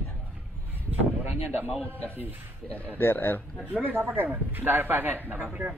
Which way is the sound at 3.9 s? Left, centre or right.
Right.